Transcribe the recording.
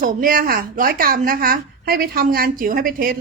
สมเนี่ยค่ะ100 กรัมนะคะ ให้ไปทำงานจิ๋วให้ไป test.